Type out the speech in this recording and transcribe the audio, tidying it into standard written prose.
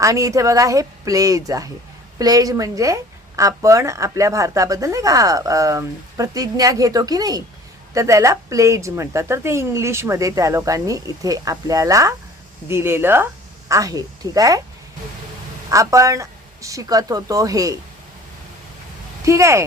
आणि इथे बघा, हे प्लेज आहे. प्लेज म्हणजे आपण आपल्या भारताबद्दल नाही का प्रतिज्ञा घेतो की नाही, तर त्याला प्लेज म्हणतात. तर ते इंग्लिशमध्ये त्या लोकांनी इथे आपल्याला दिलेलं आहे. ठीक आहे, आपण शिकत होतो हे. ठीक आहे.